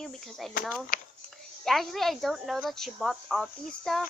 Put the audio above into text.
Because I don't know. Actually, I don't know that she bought all these stuff.